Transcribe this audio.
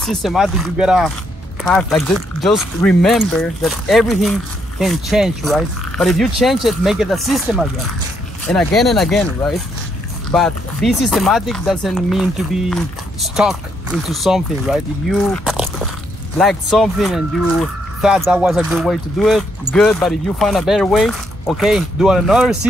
Systematic, you gotta have like just remember that everything can change, right? But if you change it, make it a system again and again and again, right? But be systematic doesn't mean to be stuck into something, right? If you like something and you thought that was a good way to do it, good. But if you find a better way, okay, do another system.